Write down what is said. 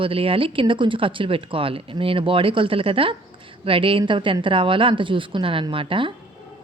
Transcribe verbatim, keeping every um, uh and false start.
వదిలేయాలి, కింద కొంచెం ఖర్చులు పెట్టుకోవాలి. నేను బాడీ కొలతలు కదా, రెడీ అయిన తర్వాత ఎంత రావాలో అంత చూసుకున్నాను అనమాట.